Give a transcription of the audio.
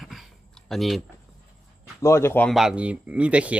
อันนี้ รอเจ้าของบ้านนี่มีแต่แข